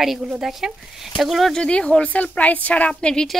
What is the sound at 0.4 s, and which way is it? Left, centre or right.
Speech, centre.